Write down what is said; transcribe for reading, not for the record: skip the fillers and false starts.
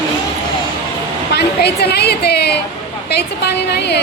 पाणी प्यायचं नाहीये, ते प्यायचं पाणी नाहीये.